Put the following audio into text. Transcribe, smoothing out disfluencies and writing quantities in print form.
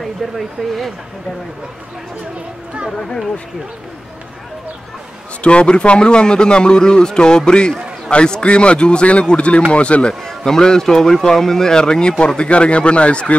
Strawberry ഫാമിൽ വന്നിട്ട് നമ്മളൊരു സ്ട്രോബെറി ഐസ്ക്രീമോ ജ്യൂസെങ്കിലും കുടിച്ചില്ലെങ്കിൽ മോശമല്ലേ? നമ്മൾ സ്ട്രോബെറി ഫാമിൽ നിന്ന് ഇറങ്ങി പുറത്തേക്ക് ഇറങ്ങിയപ്പോഴാണ് ഐസ്ക്രീം.